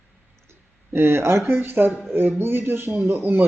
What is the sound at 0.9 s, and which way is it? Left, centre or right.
Speech, right.